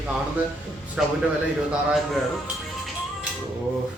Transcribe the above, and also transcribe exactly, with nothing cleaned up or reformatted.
കാണുന്ന സ്റ്റൗവിന്റെ വില ഇരുപത്താറായിരം രൂപയാണ്. ഓ.